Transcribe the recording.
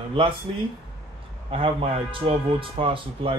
And lastly, I have my 12 volts power supply.